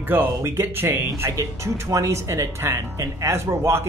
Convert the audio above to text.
Go, we get change. I get two 20s and a 10. And as we're walking